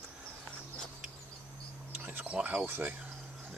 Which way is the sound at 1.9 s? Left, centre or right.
Right.